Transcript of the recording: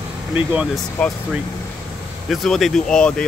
Let me go on this cross street. This is what they do all day